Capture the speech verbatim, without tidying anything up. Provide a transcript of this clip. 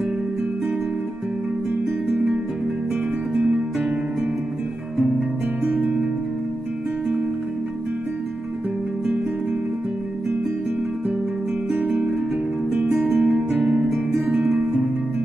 (no speech)